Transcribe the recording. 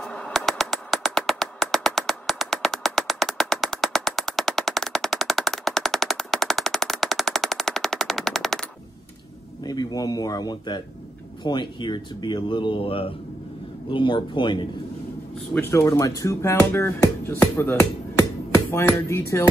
Maybe one more. I want that point here to be a little more pointed. Switched over to my 2-pounder just for the finer detail.